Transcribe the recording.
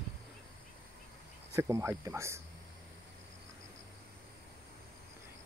セコム入ってます。